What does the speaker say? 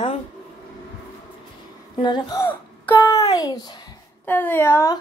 Another guys, there they are.